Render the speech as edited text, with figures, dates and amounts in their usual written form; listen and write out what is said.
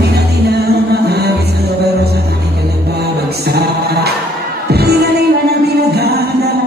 Nila umaawit sa'yo pero sa akin ka nagbabagsak. Kanina nila na pinaghahanda.